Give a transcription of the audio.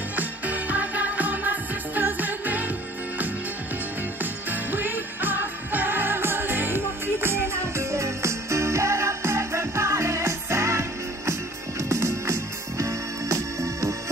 I got all my sisters with me. We are family. Nog iedereen aansluiten. Get up, everybody, sing.